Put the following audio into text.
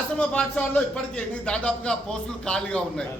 ఆశ్రమ పాఠశాలలో ఇప్పటికీ ఎన్ని దాదాపుగా పోస్టులు ఖాళీగా ఉన్నాయి?